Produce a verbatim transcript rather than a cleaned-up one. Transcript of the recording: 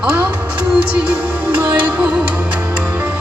아프지 말고.